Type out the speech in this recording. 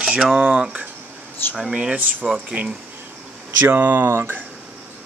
Junk. I mean, it's fucking junk.